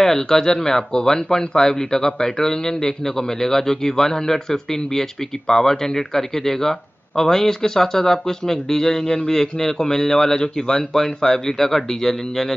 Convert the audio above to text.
Alcazar में आपको 1.5 litre का पेट्रोल इंजन देखने को मिलेगा जो कि 115 bhp की पावर जनरेट करके देगा। और वहीं इसके साथ साथ आपको इसमें एक डीजल इंजन भी देखने को मिलने वाला है जो कि 1.5 लीटर का डीजल इंजन है।